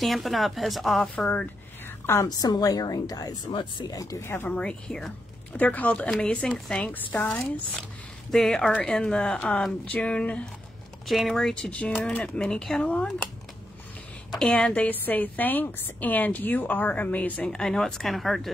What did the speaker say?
Stampin' Up! Has offered some layering dies. And let's see, I do have them right here. They're called Amazing Thanks dies. They are in the January to June mini catalog. And they say thanks and you are amazing. I know it's kind of hard to